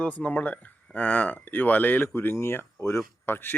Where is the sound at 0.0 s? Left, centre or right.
Left.